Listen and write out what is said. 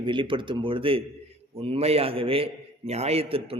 வெளிப்படுத்தும் பொழுது உண்மையாகவே நியாயத்தீர்ப்பு.